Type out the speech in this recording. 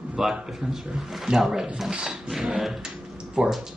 Black defense, right? No, red defense. Red. 4.